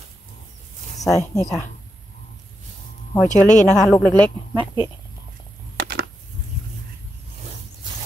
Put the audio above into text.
ใส่นี่ค่ะ หอยเชอรี่นะคะ ลูกเล็กๆแม่พี่